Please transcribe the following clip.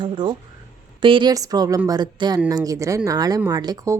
ಅವರು periods problem ಬರುತ್ತೆ ಅನ್ನಂಗಿದ್ರೆ ನಾಳೆ ಮಾಡ್ಲಿಕ್ಕೆ ಹೋಗಿ.